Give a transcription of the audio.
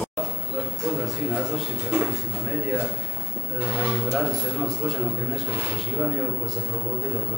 Pozdrav svim nazočnim predstavnicima medija. Radi se o jednom složenom kriminalističkom istraživanju koje se provodilo kroz